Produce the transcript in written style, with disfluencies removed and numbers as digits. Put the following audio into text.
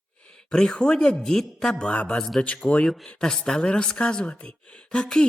Приходять дід та баба з дочкою та стали розказувати. Такий